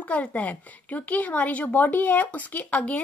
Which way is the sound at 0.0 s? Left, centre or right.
Left.